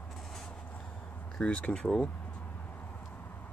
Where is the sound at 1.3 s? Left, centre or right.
Centre.